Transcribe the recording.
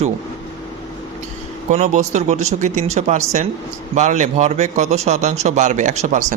2। কোনো বস্তুর গতিশক্তি 300% বাড়লে ভরবেগ কত শতাংশ বাড়বে? 100%।